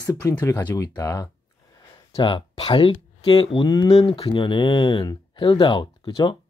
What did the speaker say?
X프린트를 가지고 있다. 자, 밝게 웃는 그녀는 held out, 그죠?